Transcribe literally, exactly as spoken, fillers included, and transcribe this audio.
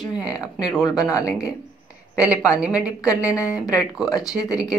जो है अपने रोल बना लेंगे। पहले पानी में डिप कर लेना है ब्रेड को अच्छे तरीके।